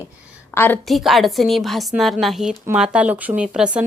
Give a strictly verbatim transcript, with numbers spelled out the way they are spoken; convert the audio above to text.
आर्थिक अडचणी भासणार नाहीत. माता लक्ष्मी प्रसन्न.